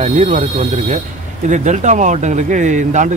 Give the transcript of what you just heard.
நீர்வரத்து வந்திருக்கு. இது டெல்டா மாவட்டங்களுக்கு இந்த ஆண்டு.